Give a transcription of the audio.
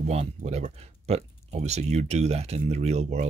1, whatever. But obviously you do that in the real world.